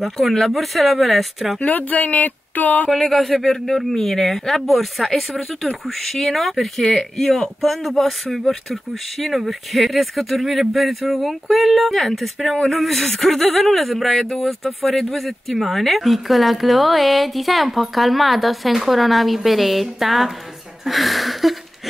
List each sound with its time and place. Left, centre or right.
0.0 s speech: centre
1.6 s speech: left
2.9 s speech: centre